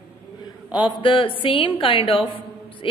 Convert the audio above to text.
Of the same kind of.